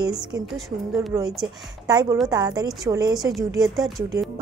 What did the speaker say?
Dress কিন্তু সুন্দর রয়েছে। তাই বলবো তাড়াতাড়ি চলে এসো জুডিওতে। আর জুডিও।